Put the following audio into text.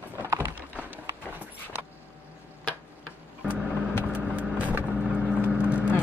(no speech)